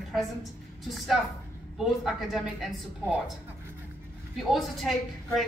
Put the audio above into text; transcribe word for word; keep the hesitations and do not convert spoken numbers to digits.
Present to staff, both academic and support. We also take great